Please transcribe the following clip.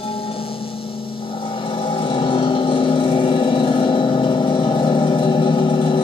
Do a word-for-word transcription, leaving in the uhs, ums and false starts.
(no speech)